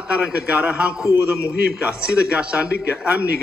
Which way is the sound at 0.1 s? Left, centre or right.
Right.